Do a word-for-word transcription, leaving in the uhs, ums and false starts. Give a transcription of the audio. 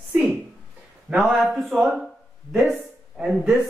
C. Now I have to solve this and this.